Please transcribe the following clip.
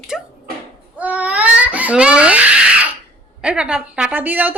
এই tata tata দিয়ে দাও তো।